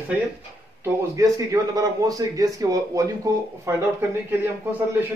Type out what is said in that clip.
सही है। तो उस गैस के given number of mole से गैस के वॉल्यूम को फाइंड आउट करने के लिए हम कौन सा रिलेशन